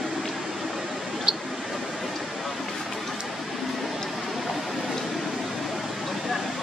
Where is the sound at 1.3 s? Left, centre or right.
Centre.